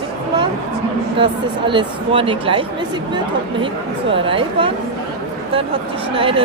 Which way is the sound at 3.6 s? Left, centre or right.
Centre.